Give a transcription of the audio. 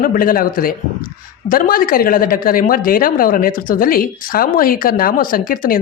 ಬೆಳಗಲಾಗುತ್ತದೆ. ಧರ್ಮಾಧಿಕಾರಿಗಳಾದ doctor MR ಜಯರಾಮ್ರವರ ನೇತೃತ್ವದಲ್ಲಿ ಸಾಮೂಹಿಕ ನಾಮ ಸಂಕೀರ್ತನೆ.